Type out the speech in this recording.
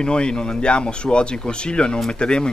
Noi non andiamo su oggi in Consiglio e non metteremo in